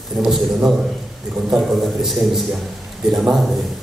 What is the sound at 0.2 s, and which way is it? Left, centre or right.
A man's voice, centre.